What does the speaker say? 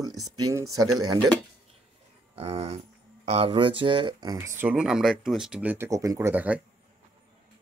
Spring saddle handle. আর রয়েছে, চলুন আমরা একটু স্টেবিলাইজারটাকে ওপেন করে দেখাই।